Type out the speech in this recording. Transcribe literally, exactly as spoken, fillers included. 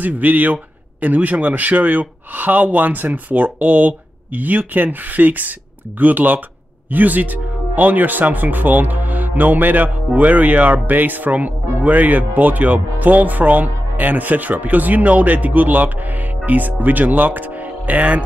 Video in which I'm gonna show you how once and for all you can fix Good Lock, use it on your Samsung phone, no matter where you are based from, where you have bought your phone from, and et cetera. Because you know that the Good Lock is region locked, and